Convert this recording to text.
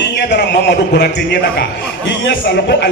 I ɲɛ dara Mamadu Konate ɲɛda kan, i ɲɛ salo ko.